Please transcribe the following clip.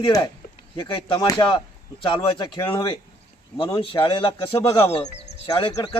मंदिर आहे, हे काही तमाशा चालवायचा खेळ नव्हे. म्हणून शाळेला कसं बघावं, शाळेकडं.